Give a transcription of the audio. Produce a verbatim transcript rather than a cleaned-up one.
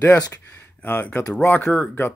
Desk. Uh, got the rocker, got